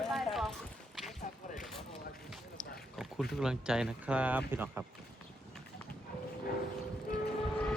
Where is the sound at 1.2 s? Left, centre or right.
Left.